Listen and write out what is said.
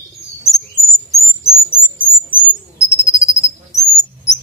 (no speech)